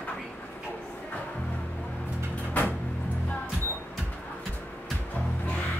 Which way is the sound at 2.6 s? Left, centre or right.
Left.